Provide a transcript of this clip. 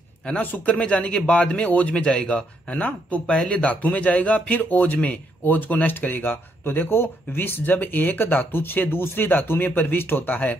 है ना, शुक्र में जाने के बाद में ओज में जाएगा, है ना। तो पहले धातु में जाएगा फिर ओज में, ओज को नष्ट करेगा। तो देखो विष जब एक धातु से दूसरी धातु में प्रविष्ट होता है।